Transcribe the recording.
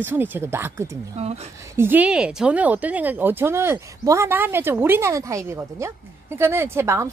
손에 제가 놨거든요. 이게 저는 어떤 생각, 저는 뭐 하나 하면 좀 올인하는 타입이거든요. 그러니까는 제 마음.